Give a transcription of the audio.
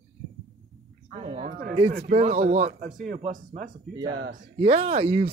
It's been a long time. It's been a lot. I've seen you Bless This Mess a few times. Yeah, you've